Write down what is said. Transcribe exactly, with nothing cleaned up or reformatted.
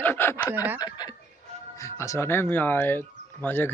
जरा. असं नाही, मी आहे- माझ्या.